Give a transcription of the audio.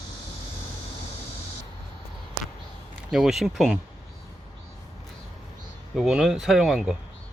요거 신품, 요거는 사용한 거.